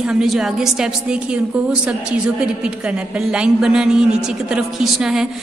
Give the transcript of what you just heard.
हमने जो आगे स्टेप्स देखे उनको वो सब चीज़ों पे रिपीट करना है। पहले लाइन बनानी है, नीचे की तरफ खींचना है।